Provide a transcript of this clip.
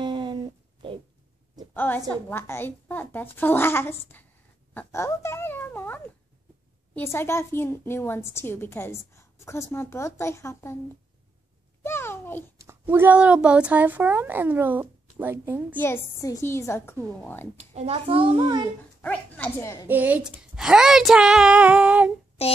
And Oh, I thought best for last. Okay, now, Mom. Yes, I got a few new ones too because, of course, my birthday happened. Yay! We got a little bow tie for him and little leg things. Yes, he's a cool one. And that's all of mine. All right, my turn. It's her turn.